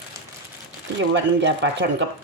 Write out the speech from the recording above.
ที่วัดน้ำยาปลาช่อนกับ